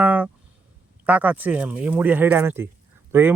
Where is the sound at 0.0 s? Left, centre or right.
Centre.